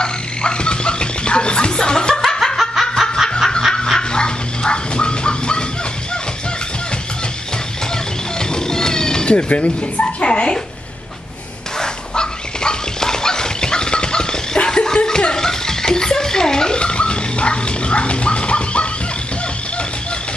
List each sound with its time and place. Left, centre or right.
0.0 s music: left
2.5 s snicker: centre
4.1 s dog: left
7.9 s cat: centre
11.8 s dog: centre
15.0 s music: centre